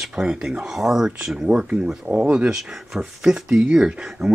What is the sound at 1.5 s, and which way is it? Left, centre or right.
Speech, right.